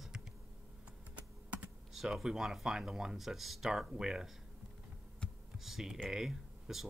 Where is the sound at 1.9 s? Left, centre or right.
Centre.